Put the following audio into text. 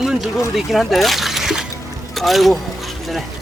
즐거움도 있긴 한데, 아이고, 힘드네.